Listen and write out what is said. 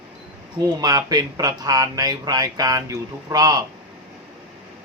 ผู้มาเป็นประธานในรายการอยู่ทุกรอบ